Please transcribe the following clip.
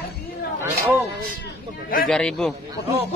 3.000.